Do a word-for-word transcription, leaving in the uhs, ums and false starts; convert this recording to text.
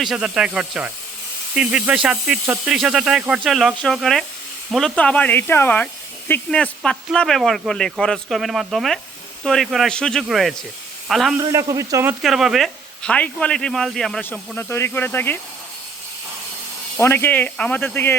হাজার টাকা খরচা হয়। তিন ফিট বাই সাত ফিট ছত্রিশ হাজার টাকা খরচা হয় লক সহকারে। মূলত আবার এটা আবার থিকনেস পাতলা ব্যবহার করলে খরচ কমের মাধ্যমে তৈরি করার সুযোগ রয়েছে। আলহামদুলিল্লাহ, খুবই চমৎকারভাবে হাই কোয়ালিটি মাল দিয়ে আমরা সম্পূর্ণ তৈরি করে থাকি। অনেকে আমাদের থেকে।